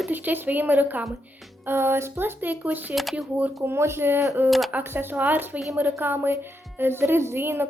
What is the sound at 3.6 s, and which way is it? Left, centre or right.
A woman's voice, right.